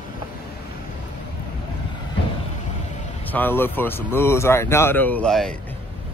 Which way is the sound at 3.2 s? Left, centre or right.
Centre.